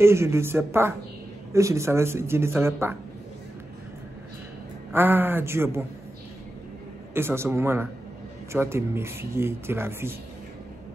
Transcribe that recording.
Et je ne sais pas. Et je ne savais pas. Ah, Dieu est bon. Et c'est à ce moment-là, tu vas te méfier de la vie.